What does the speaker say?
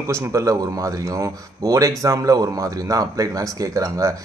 Question பேப்பரில் ஒரு மாதிரியும் போர்டு எக்ஸாமில் ஒரு மாதிரியும் தான் அப்ளைட் மேக்ஸ் கேட்குறாங்க.